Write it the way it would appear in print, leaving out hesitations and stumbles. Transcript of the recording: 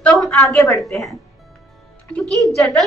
तो हम आगे बढ़ते हैं, क्योंकि जनरल।